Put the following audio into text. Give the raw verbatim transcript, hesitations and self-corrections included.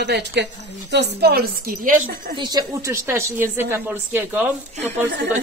Ławeczkę. To z Polski, wiesz? Ty się uczysz też języka polskiego. Po polsku do